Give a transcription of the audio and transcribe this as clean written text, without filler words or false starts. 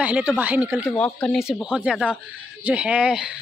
पहले तो बाहर निकल के वॉक करने से बहुत ज़्यादा जो है।